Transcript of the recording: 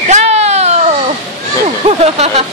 Go!